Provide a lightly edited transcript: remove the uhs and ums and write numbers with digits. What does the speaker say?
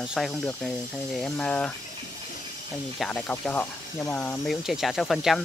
Xoay không được thì em trả lại cọc cho họ, nhưng mà mình cũng chỉ trả cho phần trăm.